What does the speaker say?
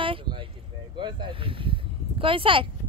Like it, babe. Go inside, baby. Go inside.